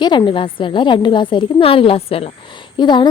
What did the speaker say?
2 glass വെള്ളം, 2 glass അരിക്ക് 4 glass വെള്ളം. ഇതാണ്.